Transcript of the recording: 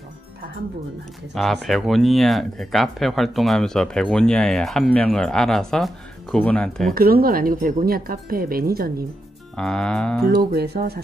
다 한 분한테서. 아, 베고니아 그 카페 활동하면서 베고니아의 한 명을 알아서 그분한테. 뭐 그런 건 아니고 베고니아 카페 매니저님 블로그에서.